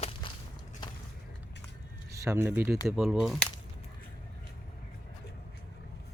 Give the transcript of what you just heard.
সামনে ভিডিওতে বলবো।